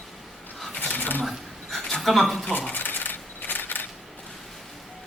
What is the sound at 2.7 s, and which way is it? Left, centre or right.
Coin, left.